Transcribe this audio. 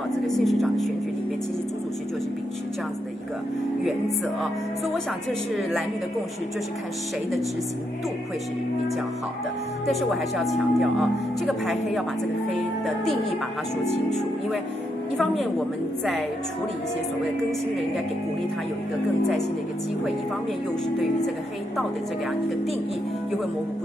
这个县市长的选举里面，其实朱主席就是秉持这样子的一个原则，所以我想这是蓝绿的共识，就是看谁的执行度会是比较好的。但是我还是要强调啊，这个排黑要把这个黑的定义把它说清楚，因为一方面我们在处理一些所谓的更新人，应该给鼓励他有一个更在线的一个机会；一方面又是对于这个黑道的这个样一个定义，又会模糊不。